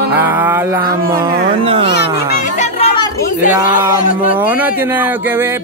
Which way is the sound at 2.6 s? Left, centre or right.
Centre.